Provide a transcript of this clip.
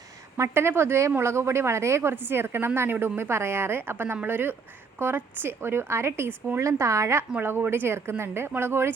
Mutton പൊതുവേ മുളക് പൊടി വളരെ കുറച്ച് ചേർക്കണം എന്നാണ് ഇവിടെ ഉമ്മി പറയാറ്. അപ്പം നമ്മളൊരു കുറച്ച് ഒരു അര ടീസ്പൂണിലും താഴെ മുളക് പൊടി ചേർക്കുന്നുണ്ട്. മുളക് പൊടി.